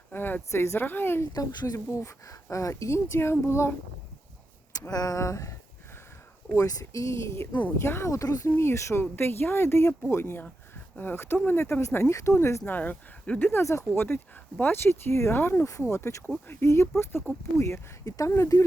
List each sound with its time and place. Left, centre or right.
0.1 s speech: left
1.3 s speech: left
4.9 s speech: left
6.6 s speech: left
8.4 s speech: left
12.7 s speech: left
13.5 s speech: left